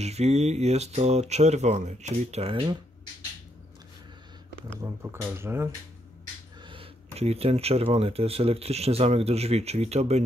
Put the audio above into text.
Drzwi jest to czerwony, czyli ten. Teraz wam pokażę. Czyli ten czerwony, to jest elektryczny zamek do drzwi, czyli to będzie.